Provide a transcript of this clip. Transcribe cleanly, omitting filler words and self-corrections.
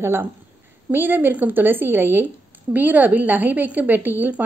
மீதம் இருக்கும் துளசி இலையை பீரோவில் நகை வைக்கும் பெட்டியில்.